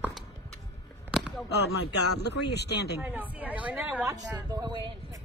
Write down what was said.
Oh my God, look where you're standing. I know. And then I watched it go away.